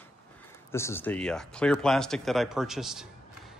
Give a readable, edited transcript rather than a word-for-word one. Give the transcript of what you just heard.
This is the clear plastic that I purchased.